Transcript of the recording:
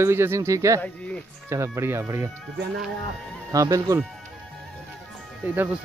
विजय सिंह ठीक है, चलो बढ़िया बढ़िया। हाँ बिल्कुल। तो इधर।